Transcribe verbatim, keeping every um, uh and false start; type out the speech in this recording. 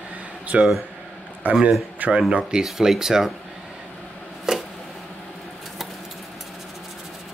So I'm gonna try and knock these flakes out.